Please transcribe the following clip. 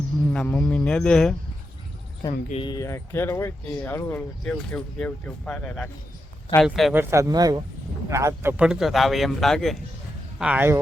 ના મમ્મી ને દે, કેમ કે ઘેર હોય તે હળવું હળવું તેવું તેવું તેવું તેવું પારે રાખે. કાલ કાંઈ વરસાદ ન આવ્યો, આજ તો પડતો જ આવે એમ લાગે. આ આવ્યો.